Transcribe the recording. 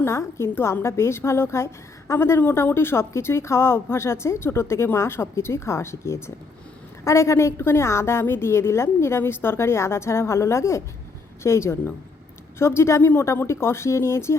না, কিন্তু আমরা বেশ ভালো খাই। আমাদের মোটামুটি সব কিছুই খাওয়া অভ্যাস আছে, ছোটোর থেকে মা সব কিছুই খাওয়া শিখিয়েছে। আর এখানে একটুখানি আদা আমি দিয়ে দিলাম, নিরামিষ তরকারি আদা ছাড়া ভালো লাগে, সেই জন্য। সবজিটা আমি মোটামুটি কষিয়ে নিয়েছি।